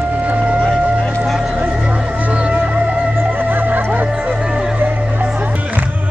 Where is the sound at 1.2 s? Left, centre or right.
Centre.